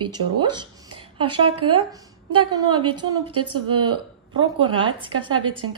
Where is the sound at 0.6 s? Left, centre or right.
Centre.